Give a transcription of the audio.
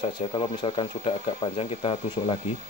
Saja kalau misalkan sudah agak panjang kita tusuk lagi.